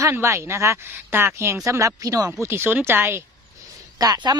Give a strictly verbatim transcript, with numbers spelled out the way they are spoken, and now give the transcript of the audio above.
พันธุ์ไว้นะคะ ตากแห้งสำหรับพี่น้องผู้ที่สนใจ กะสาม